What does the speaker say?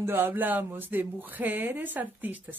Hablamos de mujeres artistas.